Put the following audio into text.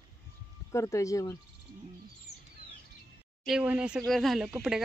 करतोय जेवण. जेवण हे सगळं झालं, कपडे.